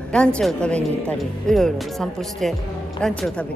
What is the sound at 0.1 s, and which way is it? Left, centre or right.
Speech, centre.